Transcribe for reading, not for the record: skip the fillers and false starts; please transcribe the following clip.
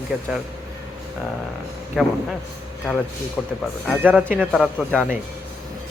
Catcher কেমন, হ্যাঁ, তাহলে কি করতে পারবেন। আর যারা চিনে তারা তো জানেই।